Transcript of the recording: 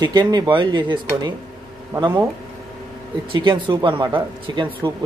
చికెన్ని బాయిల్ చేసేసుకొని మనము చికెన్ సూప్ అనమాట. Chicken soup.